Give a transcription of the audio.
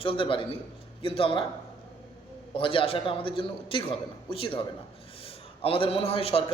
চলতে পারিনি, কিন্তু আমরা হজে আসাটা আমাদের জন্য ঠিক হবে না, উচিত হবে না। আমাদের মনে হয় সরকার।